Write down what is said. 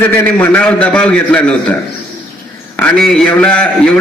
त्यांनी मनावर दबाव घेतला नव्हता आणि एवढा.